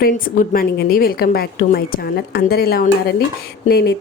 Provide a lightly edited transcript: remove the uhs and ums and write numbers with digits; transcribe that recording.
Friends, good morning అండి. Welcome back to my channel. అందరు ఎలా ఉన్నారండి? నేనైతే